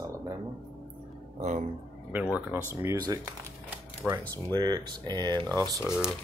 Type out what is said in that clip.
Alabama. I've been working on some music, writing some lyrics, and also